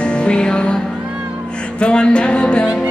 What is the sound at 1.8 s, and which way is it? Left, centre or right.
Music, left.